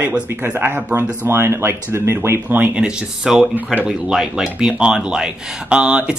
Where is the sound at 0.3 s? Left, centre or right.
Right.